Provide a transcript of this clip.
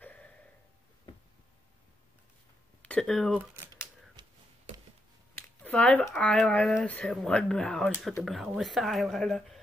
2, 5 eyeliners and 1 brow. I'll just put the brow with the eyeliner.